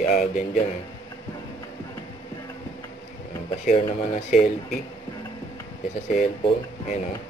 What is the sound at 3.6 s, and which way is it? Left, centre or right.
Speech, left.